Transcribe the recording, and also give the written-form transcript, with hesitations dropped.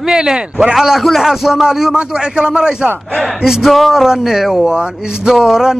Miyay dhaheen? War calaa kulli xaal, Soomaaliyu maanta waxay kala maraysaa isdoorane waan isdooran.